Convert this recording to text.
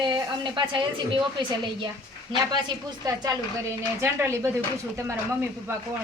અમને પાછા એલસીબી ઓફિસે લઈ ગયા. ત્યાં પાછી પૂછતાછ ચાલુ કરીને જનરલી બધું પૂછ્યું, તમારા મમ્મી પપ્પા કોણ?